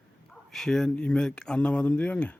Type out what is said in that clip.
Şeyin imek anlamadım diyorsun ya.